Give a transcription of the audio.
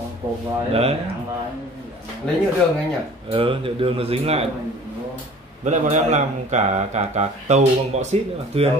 Đấy. Lấy nhựa đường anh nhỉ? Ừ, nhựa đường nó dính lại. Với lại bọn em làm cả tàu bằng bọ xít nữa, thuyền.